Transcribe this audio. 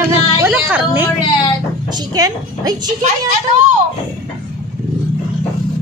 Walang karne? Chicken? Ay, chicken yata. Ano?